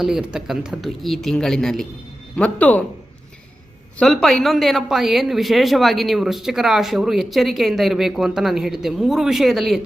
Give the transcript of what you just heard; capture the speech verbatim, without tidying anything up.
ಇರ್ತಕ್ಕಂಥದ್ದು ಈ ತಿಂಗಳಿನಲ್ಲಿ. ಮತ್ತು ಸ್ವಲ್ಪ ಇನ್ನೊಂದೇನಪ್ಪ, ಏನು ವಿಶೇಷವಾಗಿ ನೀವು ವೃಶ್ಚಿಕ ರಾಶಿಯವರು ಎಚ್ಚರಿಕೆಯಿಂದ ಇರಬೇಕು ಅಂತ ನಾನು ಹೇಳಿದ್ದೆ. ಮೂರು ವಿಷಯದಲ್ಲಿ.